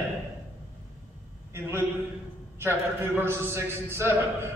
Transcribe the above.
In Luke chapter 2, verses 6 and 7.